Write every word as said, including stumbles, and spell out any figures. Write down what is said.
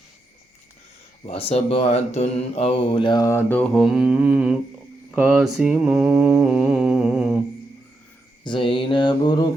വസബ്അത്തുൻ ഔലാദുഹും ഖാസിമു സൈനബു.